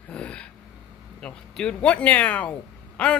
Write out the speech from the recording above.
Oh, dude, what now? I don't